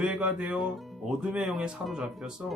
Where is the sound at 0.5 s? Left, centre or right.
Centre.